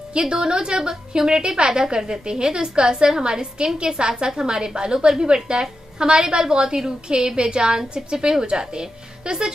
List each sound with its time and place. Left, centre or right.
0.1 s a woman's voice: right